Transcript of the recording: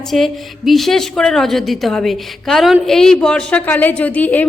বিশেষ করে নজর দিতে হবে, কারণ এই বর্ষাকালে যদি এই